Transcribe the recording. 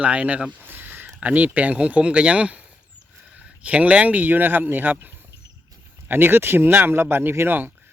ลายๆนะครับ อันนี้แปลงของผมก็ยัง แข็งแรงดีอยู่นะครับนี่ครับ อันนี้คือถิ่มน้ำระบาดนี่พี่น้อง